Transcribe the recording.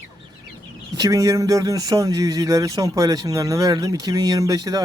2024'ün son civcivleri, son paylaşımlarını verdim. 2025'te de